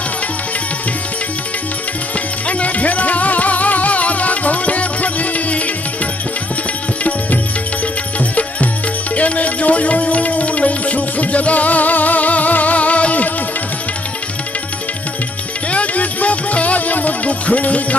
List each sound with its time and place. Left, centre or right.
2.4 s music: left
7.0 s music: left
15.7 s music: left